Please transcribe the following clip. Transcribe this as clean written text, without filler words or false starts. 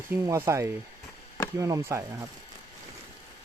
ขี้งัวใส่ ขี้วัวนมใส่นะครับ